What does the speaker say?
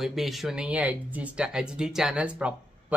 कोई भी इश्यू नहीं है। HD channels proper.